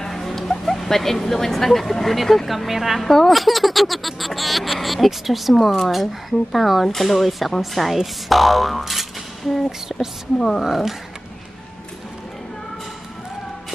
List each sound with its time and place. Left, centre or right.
0.0 s speech: centre
9.9 s a woman's voice: centre
10.6 s speech: centre